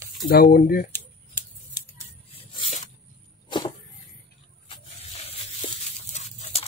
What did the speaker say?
Daun dia.